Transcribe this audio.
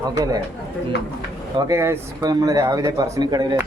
Okay അല്ലേ? Okay guys, ഇപ്പോൾ നമ്മൾ രാവിലെ പറശ്ശിനിക്കടവിലെ.